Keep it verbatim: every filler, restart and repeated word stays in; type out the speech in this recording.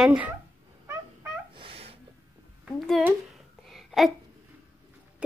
De.